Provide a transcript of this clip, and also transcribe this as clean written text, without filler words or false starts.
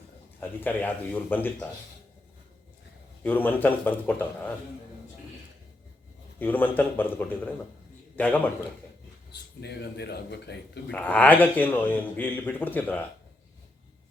ಅಧಿಕಾರ ಯಾರ್ದು? ಇವ್ರು ಬಂದಿತ್ತ? ಇವ್ರ ಮನೆತನಕ್ಕೆ ಬರೆದು ಕೊಟ್ಟವ್ರ? ಇವ್ರ ಮನೆತನಕ್ಕೆ ಬರೆದು ಕೊಟ್ಟಿದ್ರೇನು ತ್ಯಾಗ ಮಾಡ್ಬಿಡಕ್ಕೆ? ಸೋನಿಯಾ ಗಾಂಧಿಯರು ಆಗಬೇಕಾಗಿತ್ತು. ಆಗಕ್ಕೇನು ಏನು ಇಲ್ಲಿ ಬಿಟ್ಬಿಡ್ತಿದ್ರ?